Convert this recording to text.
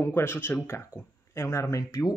Comunque adesso c'è Lukaku, è un'arma in più.